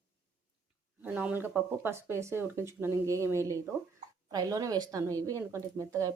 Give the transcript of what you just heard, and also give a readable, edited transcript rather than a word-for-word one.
నార్మల్గా పప్పు పసుపు వేసి ఉడికించుకున్నాను, ఇంకేమీ లేదు. ఫ్రైలోనే వేస్తాను ఇవి, ఎందుకంటే ఇది మెత్తగా.